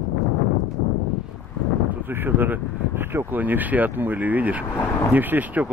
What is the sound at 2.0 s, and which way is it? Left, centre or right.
Speech, right.